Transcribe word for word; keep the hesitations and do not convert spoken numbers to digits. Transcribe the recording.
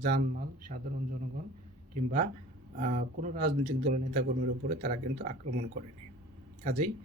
জানমাল, সাধারণ জনগণ কিংবা কোনো রাজনৈতিক দলের নেতাকর্মীর উপরে তারা কিন্তু আক্রমণ করেনি। কাজেই।